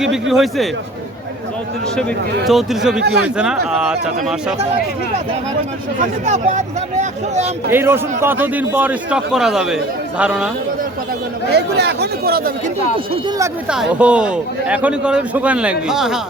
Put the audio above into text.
কি বিক্রি হয়েছে? 3400 বিক্রি হয়েছে না? আচ্ছা আচ্ছা, মাশাআল্লাহ। এই রসুন কতদিন পর স্টক করা যাবে ধারণা? এইগুলো এখনই করা যাবে, কিন্তু একটু সুযোগ লাগবে তাই। ও, এখনই করে শুকান লাগবে। হ্যাঁ।